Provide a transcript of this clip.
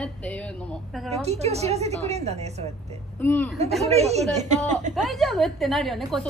っていうのも。だから近況知らせてくれんだね、そうやって。うん。なんかそれいいね。大丈夫ってなるよね、こっち。